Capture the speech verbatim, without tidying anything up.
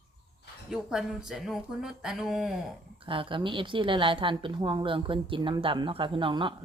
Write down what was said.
ยุคนุสนุคุนุตตนุ ค่ะก็มี FC หลายๆท่านเป็นห่วงเรื่องเพิ่นกินน้ำดำเนาะค่ะพี่น้องเนาะ